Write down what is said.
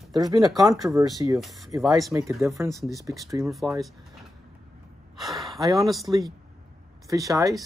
There's been a controversy of if eyes make a difference in these big streamer flies. I honestly fish eyes.